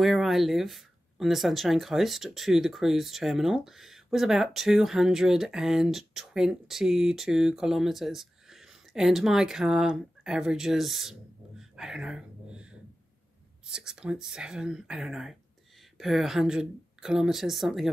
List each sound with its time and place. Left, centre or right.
0.0 s a woman's voice: centre